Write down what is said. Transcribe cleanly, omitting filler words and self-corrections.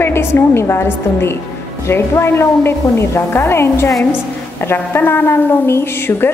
డయాబెటీస్ను నివారిస్తుంది. రెడ్ వైన్లో ఉండే కొన్ని రకాల ఎంజైమ్స్ రక్తనాళాల్లోని షుగర్